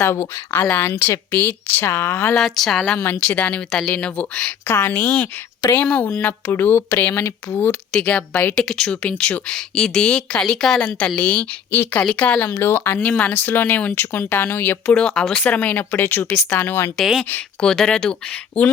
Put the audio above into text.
అలా అని చెప్పి చాలా చాలా మంచిదానివి తల్లి నువ్వు. కానీ ప్రేమ ఉన్నప్పుడు ప్రేమని పూర్తిగా బయటికి చూపించు. ఇది కలికాలం తల్లి. ఈ కలికాలంలో అన్ని మనసులోనే ఉంచుకుంటాను, ఎప్పుడో అవసరమైనప్పుడే చూపిస్తాను అంటే కుదరదు.